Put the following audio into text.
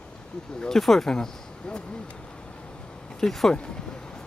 O que foi, Fernando? O que que foi?